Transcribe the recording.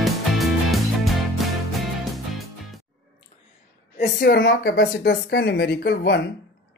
SC Verma capacitors का numerical 1।